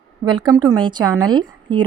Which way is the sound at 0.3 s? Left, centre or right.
Centre.